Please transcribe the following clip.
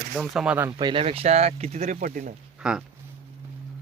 एकदम समाधान, पहिल्यापेक्षा कितीतरी पटीनं. हां.